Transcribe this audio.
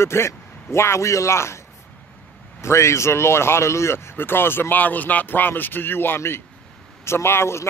Repent while we alive. Praise the Lord. Hallelujah. Because tomorrow is not promised to you or me. Tomorrow is